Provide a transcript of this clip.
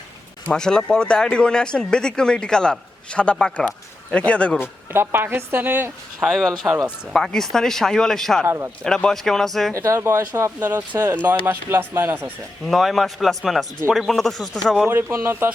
মাশাআল্লাহ, পরবর্তী আরেকটি গরু নিয়ে আসছেন, ব্যতিক্রমী একটি কালার, সাদা পাকড়া। এটা কি জাতের গরু? এটা পাকিস্তানি শাহিওয়াল ষাঁড় বাচ্চা। পাকিস্তানি শাহিওয়ালের ষাঁড়। ষাঁড় বাচ্চা। এটা বয়স কেমন আছে? এটার বয়সও আপনার হচ্ছে 9 মাস প্লাস মাইনাস আছে। 9 মাস প্লাস মাইনাস। জি। পরিপূর্ণ তো সুস্থ সবল? পরিপূর্ণতা।